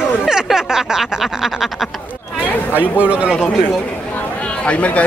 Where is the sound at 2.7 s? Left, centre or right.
Right.